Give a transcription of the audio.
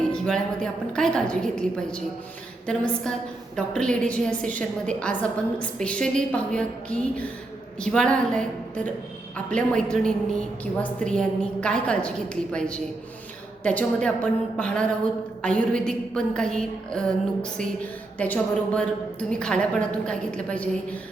हिवाळ्यामध्ये आपण काय काळजी घेतली पाहिजे? तर नमस्कार, डॉक्टर लेडीज या सेशनमध्ये आज आपण स्पेशली पाहूया की हिवाळा आला आहे तर आपल्या मैत्रिणींनी किंवा स्त्रियांनी काय काळजी घेतली पाहिजे. त्याच्यामध्ये आपण पाहणार आहोत आयुर्वेदिक पण काही नुकसे, त्याच्याबरोबर तुम्ही खाण्यापिण्यातून काय घेतलं पाहिजे.